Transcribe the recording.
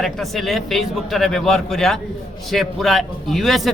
একটা ছেলে ফেসবুকটারে ব্যবহার করিয়া সে পুরা ইউএসএ।